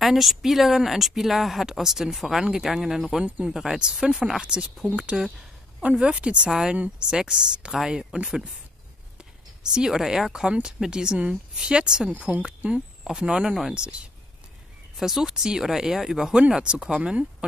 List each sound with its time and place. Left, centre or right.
0.0 s speech: centre
5.1 s speech: centre
5.8 s speech: right
9.6 s speech: centre
13.0 s speech: centre
13.7 s speech: right
15.0 s speech: centre
16.3 s speech: centre